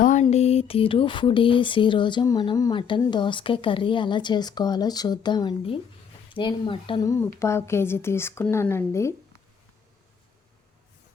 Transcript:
అండి, తిరు ఫుడీస్. ఈరోజు మనం మటన్ దోసకాయ కర్రీ ఎలా చేసుకోవాలో చూద్దామండి. నేను మటన్ 3/4 కేజీ తీసుకున్నానండి.